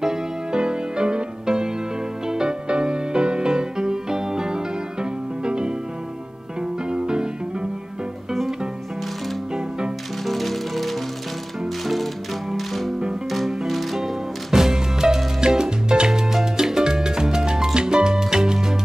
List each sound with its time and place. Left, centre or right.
0.0 s music: centre
6.9 s music: centre
10.2 s music: centre
14.5 s music: centre
15.4 s salsa music: centre
16.5 s music: centre